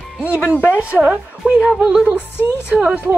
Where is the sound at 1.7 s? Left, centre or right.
Centre.